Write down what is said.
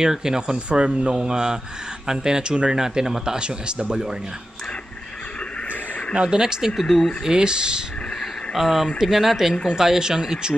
Here, kina-confirm nung antenna tuner natin na mataas yung SWR niya. Now, the next thing to do is tignan natin kung kaya siyang i-tune.